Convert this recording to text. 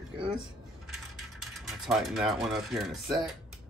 Here it goes. I'll tighten that one up here in a sec.